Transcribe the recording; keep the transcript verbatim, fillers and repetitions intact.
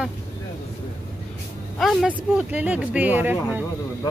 آه مزبوط، ليه كبير إحنا.